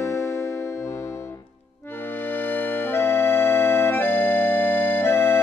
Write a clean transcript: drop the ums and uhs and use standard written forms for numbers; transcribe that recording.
(no speech)